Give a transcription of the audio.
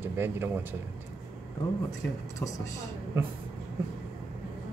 이제 맨 이런 거만 찾아야 돼. 어떻게 붙었어, 씨.